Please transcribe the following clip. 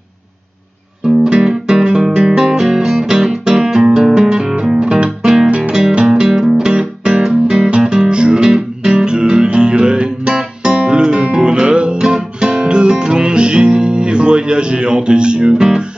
Je te dirai le bonheur de plonger, voyager en tes yeux.